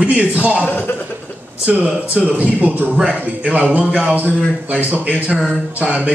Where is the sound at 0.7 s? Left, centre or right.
Left.